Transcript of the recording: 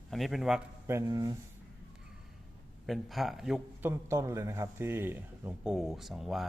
อันนี้เป็นวักเป็นพระยุคต้นๆเลยนะครับ ที่หลวงปู่สังวา